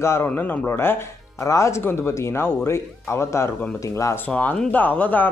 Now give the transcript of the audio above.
நம்மளோட ராஜுக்கு வந்து பார்த்தீங்கன்னா ஒரு அவதார் இருக்கும் பார்த்தீங்களா. ஸோ அந்த அவதாரம்.